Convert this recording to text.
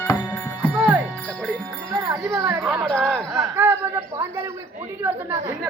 ஆமாடா. அக்கா பாஞ்சாலி உங்களை கூட்டிட்டு வர சொன்னாங்க. என்ன?